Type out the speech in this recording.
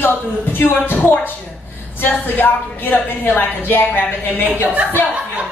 Go through pure torture just so y'all can get up in here like a jackrabbit and make yourself feel.